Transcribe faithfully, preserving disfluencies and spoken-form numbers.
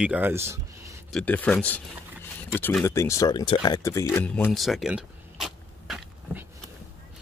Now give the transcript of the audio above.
You guys the difference between the things starting to activate in one second.